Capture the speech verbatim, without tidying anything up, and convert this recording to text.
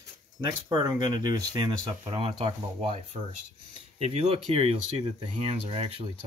Next part I'm gonna do is stand this up, but I wanna talk about why first. If you look here, you'll see that the hands are actually